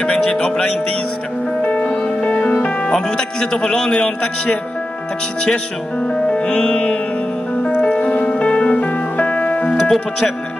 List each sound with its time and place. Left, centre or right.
0.0 s music: left
2.9 s a man's voice: centre
6.0 s music: left